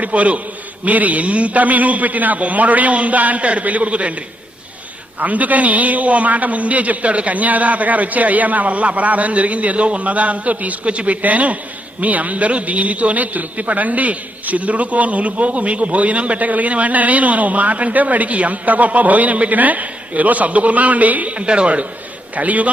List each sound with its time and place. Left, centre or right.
0.0 s a man's voice: right
5.2 s a man's voice: right